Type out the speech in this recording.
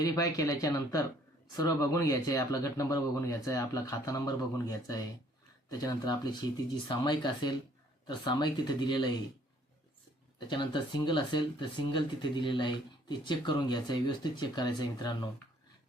Verify केल्याच्या नंतर सर्व बघून घ्यायचं आहे. आपला गट नंबर बघून घ्यायचा आहे, आपला खाता नंबर बघून घ्यायचा आहे. त्याच्यानंतर आपली शेती जी सामायिक असेल तर सामायिक तिथे दिलेलं आहे. त्याच्यानंतर सिंगल असेल तर सिंगल तिथे दिलेलं आहे. ते चेक करून घ्यायचं आहे, व्यवस्थित चेक करायचं आहे मित्रांनो.